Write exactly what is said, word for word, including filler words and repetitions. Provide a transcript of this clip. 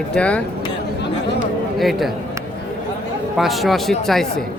এটা এইটা পাঁচশো আশি চাইছে।